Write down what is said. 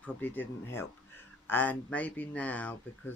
Probably didn't help. And maybe now, because